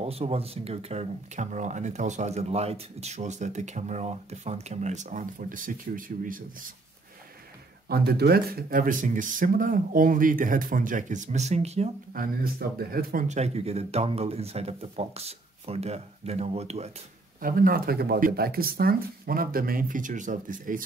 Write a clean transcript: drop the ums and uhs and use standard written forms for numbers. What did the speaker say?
Also one single camera, and it also has a light. It shows that the camera, the front camera is on for the security reasons. On the Duet, everything is similar, only the headphone jack is missing here, and instead of the headphone jack, you get a dongle inside of the box for the Lenovo Duet. I will now talk about the backstand. One of the main features of this